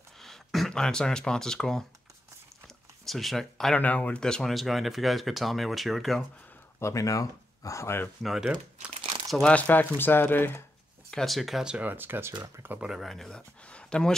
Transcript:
Iron Song Response is cool. So I don't know where this one is going. If you guys could tell me which year would go, let me know. I have no idea. So last pack from Saturday, Katsu Katsu. Oh, it's Katsu Rugby Club, whatever, I knew that. Demolition.